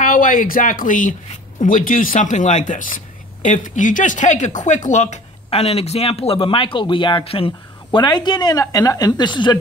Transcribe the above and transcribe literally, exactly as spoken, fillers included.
How I exactly would do something like this. If you just take a quick look at an example of a Michael reaction, what I did in, and, and this is a